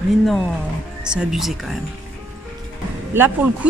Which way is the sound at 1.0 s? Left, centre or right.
Centre.